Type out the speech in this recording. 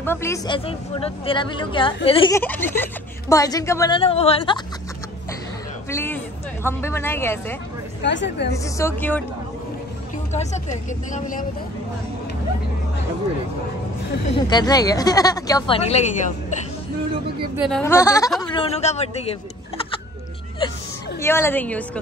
Please ऐसे ही photo तेरा भी लो क्या? ये देखिए भाईजान का बना ना वो वाला। प्लीज हम भी बनाएंगे ऐसे। कर सकते हैं। This is so cute. क्यों कर सकते हैं? कितने का मिलेगा बताए? कर रहे हैं क्या? क्या फनी लगेंगे आप। ब्रूनो को गिफ्ट देना ना। ब्रूनो का बर्थडे गिफ्ट ये वाला देंगे उसको।